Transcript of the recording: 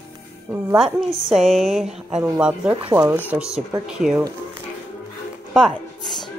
Let me say I love their clothes. They're super cute. But